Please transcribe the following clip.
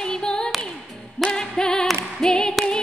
もにまた寝て。